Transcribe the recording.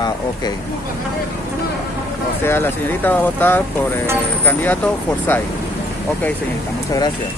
Ah, ok. O sea, la señorita va a votar por el candidato Forsyth. Ok, señorita, muchas gracias.